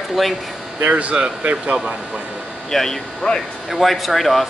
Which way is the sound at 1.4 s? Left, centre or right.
Right.